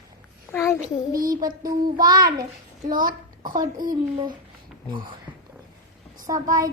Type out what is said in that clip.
บ้านผี มีประตูบ้านรถคนอื่นสไป